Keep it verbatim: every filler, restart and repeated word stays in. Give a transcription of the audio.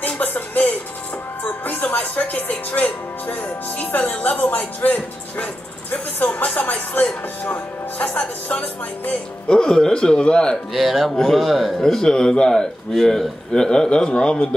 Thing but some mid. For a breeze on my shirt, case they trip. Trip. She fell in love with my drip. Drip. Dripping so much I might slip. Sean. Shots out to Sean, it's my nick. Ooh, that shit was alright. Yeah, that was. That shit was alright. Yeah, that, that, that's ramen.